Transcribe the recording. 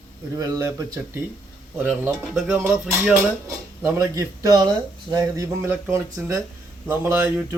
ഒരു വെള്ളയപ്പച്ചട്ടി ഒരെണ്ണം. ഇതൊക്കെ നമ്മളെ ഫ്രീ ആണ്, നമ്മളെ ഗിഫ്റ്റാണ്. സ്നേഹദീപം ഇലക്ട്രോണിക്സിന്റെ നമ്മളെ യൂട്യൂബ്.